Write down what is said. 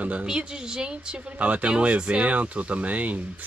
Entupido de gente. Eu falei, tava tendo um evento também.